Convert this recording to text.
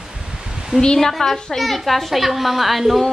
Hindi na kasya, hindi kasya yung mga ano.